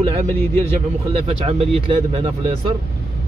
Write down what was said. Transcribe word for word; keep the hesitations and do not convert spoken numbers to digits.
العملية ديال جمع مخلفات عملية الهدم هنا في اليسر.